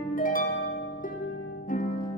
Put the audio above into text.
(no speech)